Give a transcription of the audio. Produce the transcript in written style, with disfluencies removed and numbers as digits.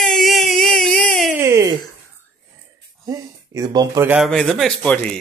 ये ये ये। ये बम्पर गायब में एकदम एक्सपर्ट ही।